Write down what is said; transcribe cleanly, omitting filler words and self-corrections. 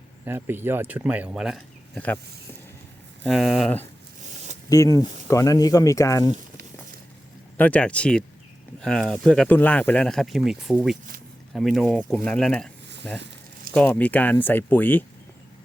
นะปียอดชุดใหม่ออกมาแล้วนะครับ ดินก่อนหน้านี้ก็มีการ นอกจากฉีด เพื่อกระตุ้นรากไปแล้วนะครับฮิวมิกฟูวิก อะมิโนกลุ่มนั้นแล้วเนี่ยนะก็มีการใส่ปุ๋ย